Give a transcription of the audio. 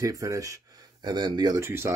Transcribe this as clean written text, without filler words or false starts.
Tape finish, and then the other two sides.